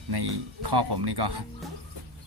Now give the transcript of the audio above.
ในคอกผมนี่ก็